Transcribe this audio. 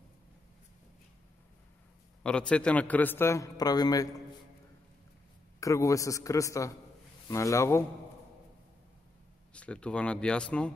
Ръцете на кръста, правиме кръгове с кръста наляво, след това надясно.